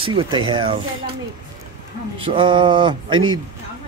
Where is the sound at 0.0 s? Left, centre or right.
Centre.